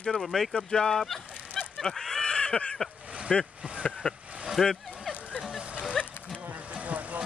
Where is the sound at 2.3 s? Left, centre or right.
Left.